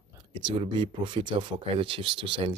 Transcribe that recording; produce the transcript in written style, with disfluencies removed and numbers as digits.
It will be profitable for Kaizer Chiefs to sign.